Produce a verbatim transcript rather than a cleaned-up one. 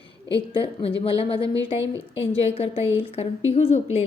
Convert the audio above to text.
एकतर म्हणजे मला माझा मी टाईम एन्जॉय करता येईल, कारण पिहू झोपले.